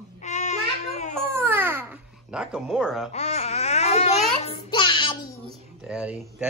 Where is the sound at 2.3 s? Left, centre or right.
Centre.